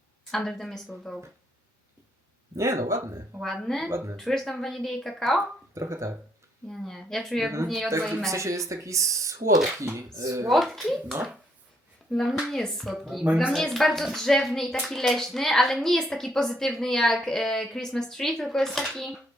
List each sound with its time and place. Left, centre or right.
0.3 s speech: centre
2.6 s speech: right
3.4 s a woman's voice: centre
3.8 s speech: right
4.2 s a woman's voice: centre
5.7 s speech: right
6.7 s a woman's voice: centre
8.3 s speech: right
10.5 s a woman's voice: centre
12.1 s a woman's voice: centre